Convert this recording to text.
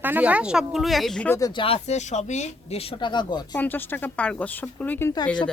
তাই না ভাই? সবগুলো এই ভিডিওতে যা আছে সবই 150 টাকা গজ, 50 টাকা পার গজ, সবগুলোই কিন্তু।